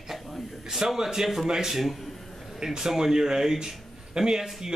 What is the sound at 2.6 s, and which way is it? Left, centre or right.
A man's voice, centre.